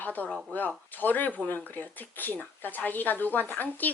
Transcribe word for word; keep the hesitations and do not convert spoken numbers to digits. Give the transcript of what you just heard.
하더라고요. 저를 보면 그래요. 특히나. 그러니까 자기가 누구한테 안기고